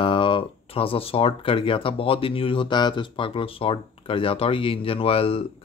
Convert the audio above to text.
थोड़ा सा शॉर्ट कर गया था। बहुत दिन यूज होता है तो spark plug short कर जाता है। और ये इंजन ऑयल।